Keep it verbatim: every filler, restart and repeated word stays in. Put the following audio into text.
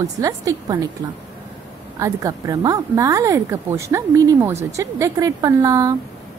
ஹோல்ஸில் stick பண்ணிக்கலாம். அதுக்கப்புறமா மேலே இருக்க போர்ஷனை மினி மவுஸ் வச்சு டெக்கரேட் பண்ணலாம்.